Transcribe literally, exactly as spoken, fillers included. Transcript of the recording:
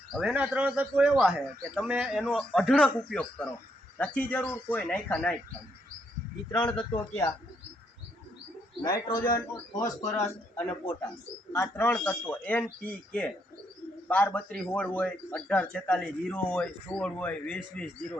હવે એના ત્રણ તત્વો એવા છે કે તમે એનો અઢળક ઉપયોગ કરો, નથી જરૂર કોઈ નાખ્યા નાખ. એ ત્રણ તત્વો ક્યાં? નાઇટ્રોજન, ફોસ્ફરસ અને પોટાશ. આ ત્રણ તત્વો N P કે. બાર બત્રીસ સોળ હોય, અઢાર છેતાલીસ જીરો હોય, સોળ હોય, વીસ વીસ જીરો.